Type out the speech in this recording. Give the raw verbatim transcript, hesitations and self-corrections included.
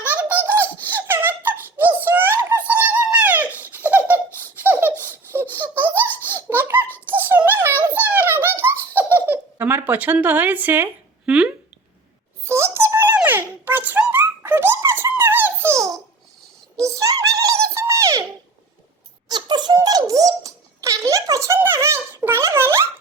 দেখলে আমার তো ভীষণ খুশি লাগে মা। এই যে দেখো কি সুন্দর লাগছে আমার রাধাকে। তোমার পছন্দ হয়েছে? হুম? সে কি বলো মা, পছন্দ খুবই পছন্দ হয়েছে, ভীষণ ভালো লেগেছে মা। এত সুন্দর গিফট কার না পছন্দ হয় বলো বলো।